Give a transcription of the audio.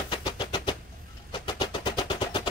(no speech)